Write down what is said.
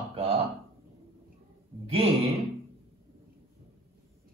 का गेन।